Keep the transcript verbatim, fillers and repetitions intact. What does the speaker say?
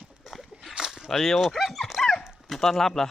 ลาเลียว มาต้อนรับเหรอ?